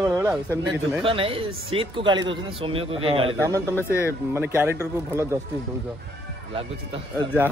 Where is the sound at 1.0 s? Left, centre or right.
Centre.